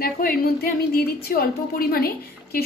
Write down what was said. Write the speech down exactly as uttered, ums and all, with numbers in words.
দেখো, এর মধ্যে আমি দিয়ে দিচ্ছি অল্প পরিমাণে।